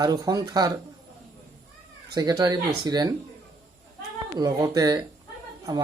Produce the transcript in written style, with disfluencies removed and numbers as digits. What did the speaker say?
আৰু সন্থাৰ secretary, president, লগতে।